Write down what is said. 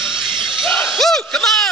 Woo! Come on!